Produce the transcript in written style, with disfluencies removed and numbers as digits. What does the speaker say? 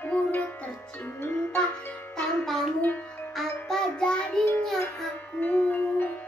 Guru tercinta, tanpamu apa jadinya aku.